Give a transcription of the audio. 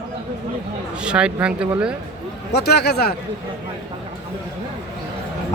60 ভাঙতে বলে। কত? 1000।